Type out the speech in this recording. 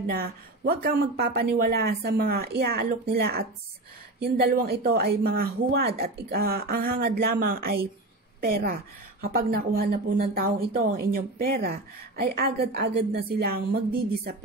Na huwag kang magpapaniwala sa mga iaalok nila at yung dalawang ito ay mga huwad at ang hangad lamang ay pera. Kapag nakuha na po ng taong ito ang inyong pera, ay agad-agad na silang magdi-disappear.